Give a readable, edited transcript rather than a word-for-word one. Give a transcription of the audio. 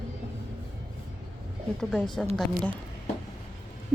Ito guys, ang ganda.